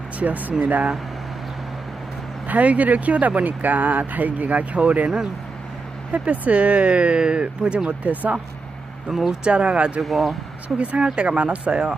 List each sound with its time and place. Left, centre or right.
0.2 s speech: right
2.5 s speech: right
9.1 s speech: centre
9.4 s speech: right
10.0 s speech: centre
10.8 s speech: right